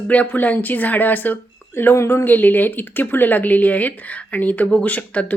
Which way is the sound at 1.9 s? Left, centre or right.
Left.